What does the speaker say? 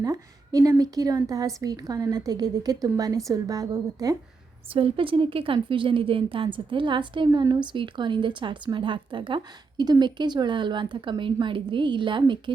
ಇನ್ನು ಮಿಕ್ಕಿರುವಂತಹ ಸ್ವೀಟ್ ಕಾರ್ನನ್ನು ತೆಗೆಯೋದಕ್ಕೆ ತುಂಬಾ ಸುಲಭ ಆಗೋಗುತ್ತೆ. ಸ್ವಲ್ಪ ಜನಕ್ಕೆ ಕನ್ಫ್ಯೂಷನ್ ಇದೆ ಅಂತ ಅನಿಸುತ್ತೆ. ಲಾಸ್ಟ್ ಟೈಮ್ ನಾನು ಸ್ವೀಟ್ ಕಾರ್ನಿಂದ ಚಾಟ್ಸ್ ಮಾಡಿ ಹಾಕಿದಾಗ ಇದು ಮೆಕ್ಕೆಜೋಳ ಅಲ್ವಾ ಅಂತ ಕಮೆಂಟ್ ಮಾಡಿದ್ರಿ. ಇಲ್ಲ, ಮೆಕ್ಕೆ.